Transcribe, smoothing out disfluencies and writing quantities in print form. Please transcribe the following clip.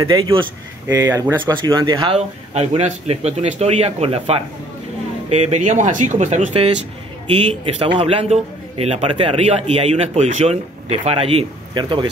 De ellos, algunas cosas que ellos han dejado, algunas les cuento una historia con la FARC. Veníamos así como están ustedes y estamos hablando en la parte de arriba y hay una exposición de FARC allí, ¿cierto? Porque